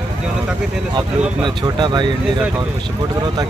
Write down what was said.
आप लोग अपना छोटा भाई एनडी राठौर को सपोर्ट करो ताकि।